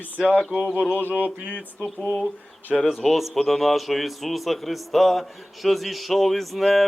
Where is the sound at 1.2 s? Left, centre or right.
Left.